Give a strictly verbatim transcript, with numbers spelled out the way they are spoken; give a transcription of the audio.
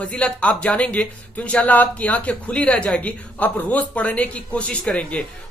फजीलत आप जानेंगे तो इंशाअल्लाह आपकी आंखें खुली रह जाएगी, आप रोज पढ़ने की कोशिश करेंगे।